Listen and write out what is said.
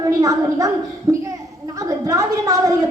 நாகரிகம் மிக திராவிட நாகரிக.